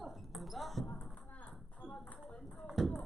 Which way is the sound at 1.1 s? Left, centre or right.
Left.